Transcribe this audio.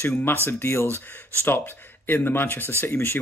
Two massive deals stopped in the Manchester City machine.